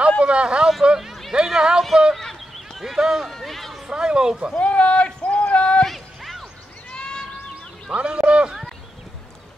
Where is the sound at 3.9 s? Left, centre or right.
Right.